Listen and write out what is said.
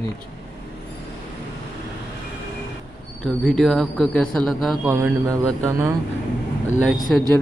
नीचे। तो वीडियो आपको कैसा लगा कमेंट में बताना, लाइक शेयर।